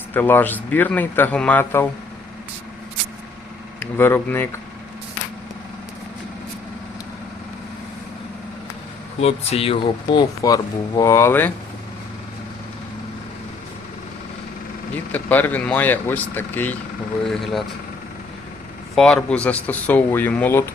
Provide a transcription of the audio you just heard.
Стелаж збірний Тегометал. Виробник. Хлопці його пофарбували. І тепер він має ось такий вигляд. Фарбу застосовую молотком.